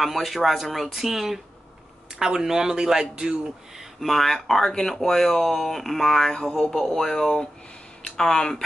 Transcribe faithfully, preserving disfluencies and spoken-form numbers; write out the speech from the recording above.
Moisturizing routine, I would normally like do my argan oil, my jojoba oil, um,